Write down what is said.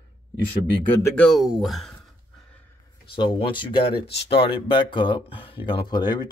You should be good to go. So once you got it started back up, you're gonna put everything.